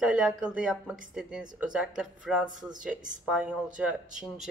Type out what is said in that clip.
Alakalı da yapmak istediğiniz özellikle Fransızca, İspanyolca, Çince.